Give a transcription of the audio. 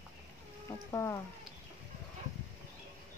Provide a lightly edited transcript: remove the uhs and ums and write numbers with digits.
Apa?